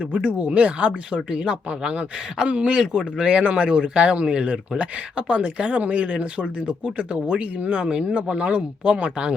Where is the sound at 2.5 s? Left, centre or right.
Right.